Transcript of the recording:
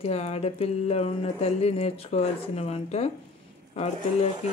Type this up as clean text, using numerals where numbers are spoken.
ఆడపిల్ల ఉన్న తల్లి నేర్చుకోవాల్సిన వంట. ఆడపిల్లకి.